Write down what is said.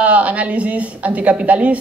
Análisis anticapitalista.